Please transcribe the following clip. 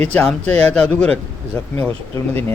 आमच्या याच्या अगोदरच जखमी हॉस्पिटलमध्ये.